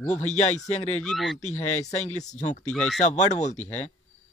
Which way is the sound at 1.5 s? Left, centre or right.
Left.